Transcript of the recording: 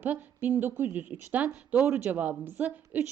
1903'ten doğru cevabımızı 3.